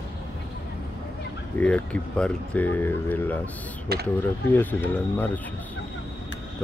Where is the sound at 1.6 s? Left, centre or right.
Centre.